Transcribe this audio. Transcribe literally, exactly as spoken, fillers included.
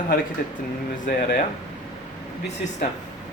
Hareket ettirmemize yarayan bir sistem.